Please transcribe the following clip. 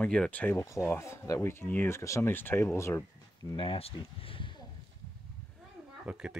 We get a tablecloth that we can use because some of these tables are nasty. Look at the